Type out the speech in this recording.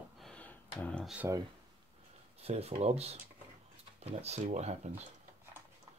So fearful odds, but let's see what happens.